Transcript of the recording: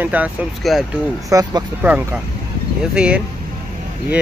And subscribe to Frostbox the Pranker. You see it? Yeah.